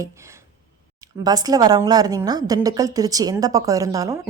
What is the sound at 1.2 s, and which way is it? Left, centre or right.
A woman's voice, centre.